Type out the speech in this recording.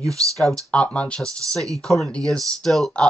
Youth scout at Manchester City, currently is still at